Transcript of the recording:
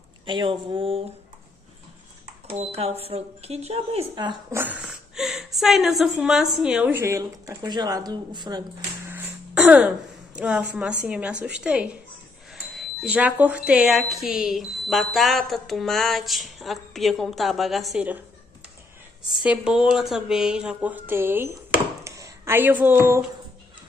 Aí, ó, vou colocar o frango. Que diabo é isso? Ah, sai nessa fumacinha, é o gelo. Tá congelado o frango. A fumacinha, me assustei. Já cortei aqui batata, tomate, a pia como tá a bagaceira. Cebola também, já cortei. Aí eu vou